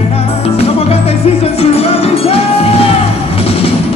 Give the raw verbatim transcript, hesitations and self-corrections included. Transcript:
Como canta Enciso en su lugar, dice.